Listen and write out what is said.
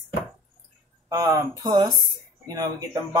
Pus, you know, we get them.